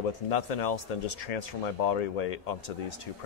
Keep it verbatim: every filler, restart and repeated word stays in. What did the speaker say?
With nothing else than just transfer my body weight onto these two.